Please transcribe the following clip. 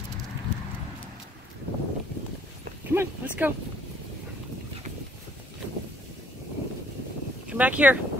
Come on, let's go. Come back here.